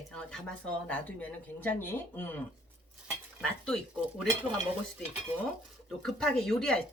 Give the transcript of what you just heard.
담아서 놔두면 굉장히 맛도 있고 오랫동안 먹을 수도 있고 또 급하게 요리할